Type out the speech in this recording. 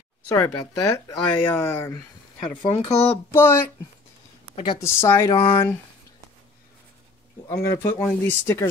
Sorry about that. I had a phone call, but I got the side on. I'm going to put one of these stickers.